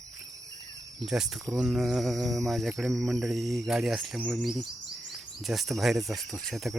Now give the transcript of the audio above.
जास्त करून माझ्याकडे मंडळी गाडी असल्यामुळे मी जास्त बाहेरच असतो, शेताकडे.